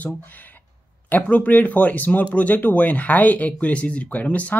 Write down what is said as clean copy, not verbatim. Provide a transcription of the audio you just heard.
Appropriate for small project when high accuracy is required। हामीले।